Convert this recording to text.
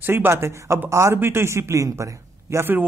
सही बात है। अब आर भी तो इसी प्लेन पर है, या फिर वो।